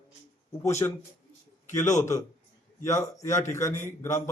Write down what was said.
उपोषण केलं होतं. या या ठिकाणी ग्राम.